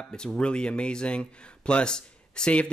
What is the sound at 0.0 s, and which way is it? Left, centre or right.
Speech, centre.